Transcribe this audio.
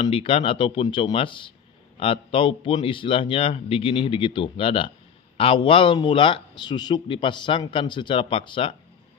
Dimandikan ataupun comas ataupun istilahnya digini digitu, nggak ada. Awal mula susuk dipasangkan secara paksa.